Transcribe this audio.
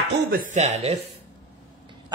يعقوب الثالث.